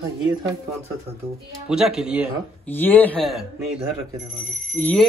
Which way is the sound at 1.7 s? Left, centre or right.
Centre.